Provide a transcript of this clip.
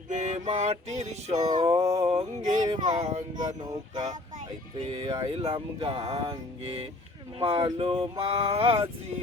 মাটির সঙ্গে ভাঙ্গা নৌকা আইতে আইলাম গাঙ্গে, মালো মাঝি।